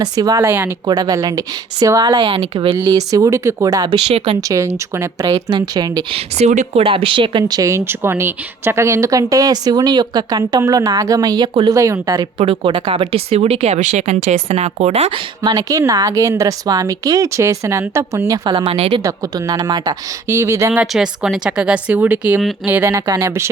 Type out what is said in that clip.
శివాలయానికి కూడా వెళ్ళండి. శివాలయానికి వెళ్ళి శివుడికి కూడా అభిషేకం చేయించుకునే ప్రయత్నం చేయండి. శివుడికి కూడా అభిషేకం చేయించుకొని చక్కగా, ఎందుకంటే శివుని యొక్క కంఠంలో నాగమయ్య కొలువై ఉంటారు ఇప్పుడు కూడా. కాబట్టి శివుడికి అభిషేకం చేసినా కూడా మనకి నాగేంద్ర స్వామికి చేసినంత పుణ్యఫలం అనేది దక్కుతుందన్నమాట. ఈ విధంగా చేసుకొని చక్కగా శివుడికి ఏదైనా కానీ అభిషేకం.